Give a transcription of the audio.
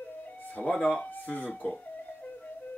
澤田鈴子。